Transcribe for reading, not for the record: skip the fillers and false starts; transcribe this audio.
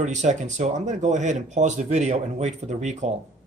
30 seconds. So I'm going to go ahead and pause the video and wait for the recall.